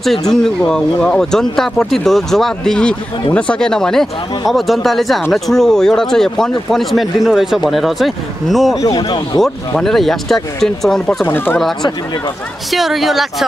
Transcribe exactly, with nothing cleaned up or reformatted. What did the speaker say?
चाहिँ जुन अब जनताप्रति जवाफदेही हुन सकेन भने अब जनताले चाहिँ हामीलाई ठुलो एउटा चाहिँ पन पनिसमेन्ट दिनु रहेछ भनेर चाहिँ नो भोट भनेर ह्यासट्याग ट्रेन्ड चलाउनुपर्छ भन्ने तपाईँलाई लाग्छ? स्योर यो लाग्छ।